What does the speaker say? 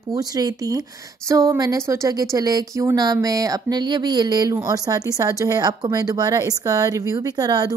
पूछ रही थी। सो मैंने सोचा कि चले क्यों ना मैं अपने लिए भी ये ले लूँ और साथ ही साथ जो है आपको मैं दोबारा इसका रिव्यू भी करा दूँ।